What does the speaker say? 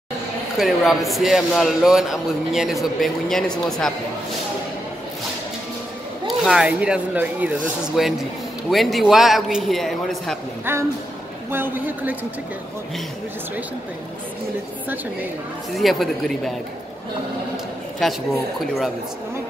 Kuli Roberts here. I'm not alone. I'm with Nyaniso Bhengu. Nyaniso, what's happening? Hi, he doesn't know either. This is Wendy. Wendy, why are we here and what is happening? Well, we're here collecting tickets or registration things. I mean, it's such a maze. She's here for the goodie bag. Catchable, Kuli Roberts.